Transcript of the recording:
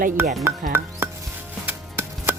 ละเอียดนะคะ